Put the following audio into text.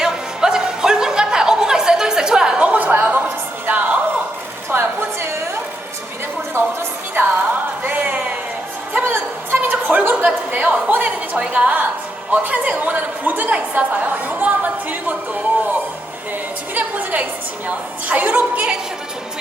맞아요. 걸그룹 같아요. 뭐가 있어요? 또 있어요. 좋아요. 너무 좋아요. 너무 좋습니다. 좋아요. 포즈. 준비된 포즈 너무 좋습니다. 네. 세 분은 3인조 걸그룹 같은데요. 이번에는 저희가 탄생 응원하는 보드가 있어서요. 요거 한번 들고 또, 네, 준비된 포즈가 있으시면 자유롭게 해주셔도 좋고요.